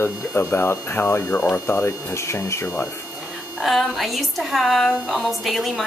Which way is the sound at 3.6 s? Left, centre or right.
Centre.